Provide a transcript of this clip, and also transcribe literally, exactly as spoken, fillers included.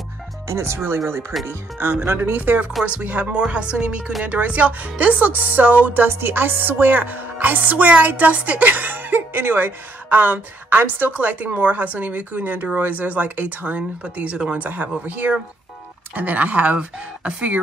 And it's really, really pretty. Um, and underneath there, of course, we have more Hatsune Miku Nendoroids. Y'all, this looks so dusty. I swear, I swear I dusted. Anyway, um, I'm still collecting more Hatsune Miku Nendoroids. There's like a ton, but these are the ones I have over here. And then I have a figure.